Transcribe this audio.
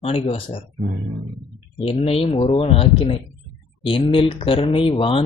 மாணிக்கவாசகர். என்னையும் ஒருவன் ஆக்கினை என்னில் கருணை.